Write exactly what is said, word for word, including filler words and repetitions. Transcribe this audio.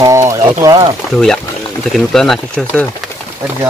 Ờ, nhỏ tôi á. Tôi ạ, tôi kiếm tới này chứ chứ.